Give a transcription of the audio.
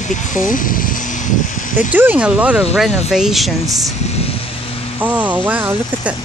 Be cool. They're doing a lot of renovations. Oh wow, look at that.